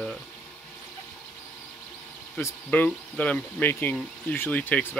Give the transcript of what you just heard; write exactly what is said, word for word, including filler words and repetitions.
Uh, this boat that I'm making usually takes about